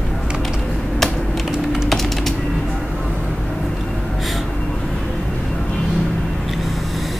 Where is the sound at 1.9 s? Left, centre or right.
Centre.